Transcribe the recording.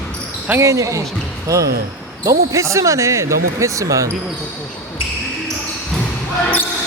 당연히 너무 패스만 해. 너무 패스만. 드리블 좋고.